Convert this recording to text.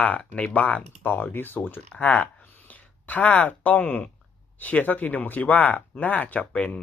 ในบ้านต่ออยู่ที่ 0.5 ถ้าต้อง เชียร์สักทีหนึ่งผมคิดว่าน่าจะเป็น